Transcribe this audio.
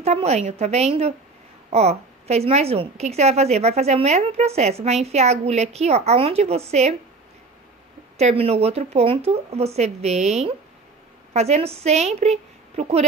Tamanho, tá vendo? Ó, fez mais um. O que que você vai fazer? Vai fazer o mesmo processo, vai enfiar a agulha aqui, ó, aonde você terminou o outro ponto, você vem fazendo sempre, procurando.